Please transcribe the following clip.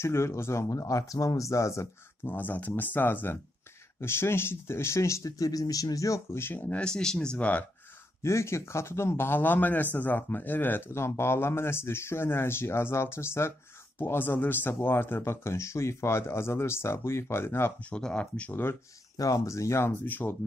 Küçülür. O zaman bunu artırmamız lazım. Bunu azaltılması lazım. Işığın şiddeti bizim işimiz yok. Işığın enerjisi işimiz var. Diyor ki katodun bağlanma enerjisi azaltma. Evet, o zaman bağlanma enerjisi de şu enerjiyi azaltırsak bu azalırsa bu artar. Bakın şu ifade azalırsa bu ifade ne yapmış olur? Artmış olur. Cevabımızın yalnız 3 olduğunu.